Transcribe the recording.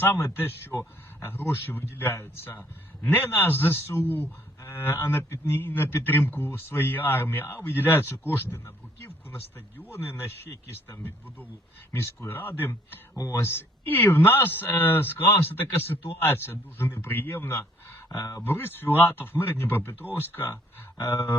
Саме те, що гроші виділяються не на ЗСУ, а на підтримку своєї армії, а виділяються кошти на бруківку, на стадіони, на ще якісь там відбудову міської ради. Ось. І в нас склалася така ситуація дуже неприємна. Борис Філатов, мер Дніпропетровська,